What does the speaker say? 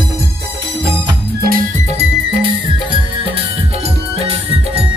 (no speech)